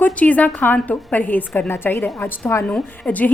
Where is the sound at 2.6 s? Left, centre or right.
Left.